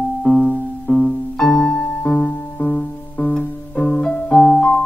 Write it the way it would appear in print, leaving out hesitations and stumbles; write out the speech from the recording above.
(no speech)